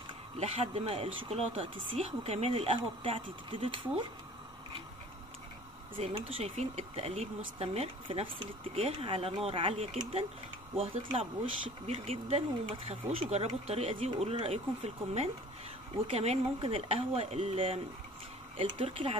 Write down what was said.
لحد ما الشوكولاتة تسيح وكمان القهوة بتاعتي تبتدي تفور. زي ما أنتم شايفين التقليب مستمر في نفس الاتجاه على نار عالية جدا، وهتطلع بوش كبير جدا، وما تخافوش وجربوا الطريقة دي وقولوا رأيكم في ال comment. وكمان ممكن القهوة التركي.